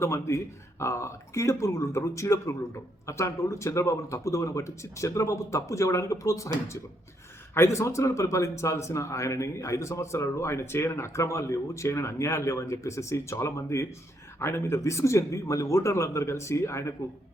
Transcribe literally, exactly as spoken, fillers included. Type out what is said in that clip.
కొంతమంది ఆ, కీడ పురుగులు ఉంటారు, చీడ పురుగులు ఉంటారు. అట్లాంటి వాళ్ళు చంద్రబాబును తప్పుదోవన పట్టించి చంద్రబాబు తప్పు చేయడానికి ప్రోత్సహించారు. ఐదు సంవత్సరాలు పరిపాలించాల్సిన ఆయనని ఐదు సంవత్సరాల్లో ఆయన చేయని అక్రమాలు లేవు, చేయని అన్యాయాలు లేవు అని చెప్పేసి చాలామంది ఆయన మీద విసుగు చెంది మళ్ళీ ఓటర్లు అందరూ కలిసి ఆయనకు.